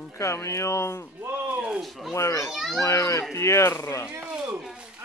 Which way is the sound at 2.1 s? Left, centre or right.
Left.